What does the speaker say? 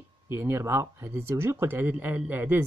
يعني 4 عدد زوجي، قلت عدد الأعداد.